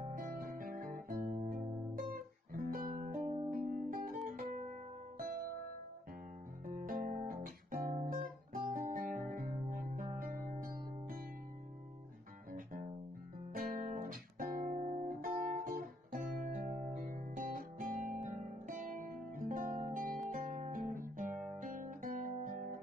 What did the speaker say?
(no speech)